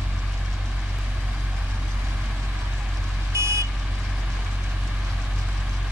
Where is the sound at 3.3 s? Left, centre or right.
Right.